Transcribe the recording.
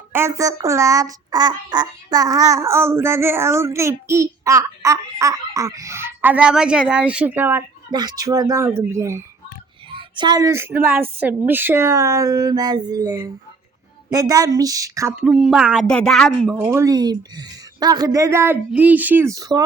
Yazıklar. Daha onları aldım. Azerbaycan'dan Şükrü Nahçıvan'ı aldım ya. Sen Müslümansın. Bir şey olmaz. Nedenmiş kaplumbağa dedem oğlum. Bak neden niçin sor.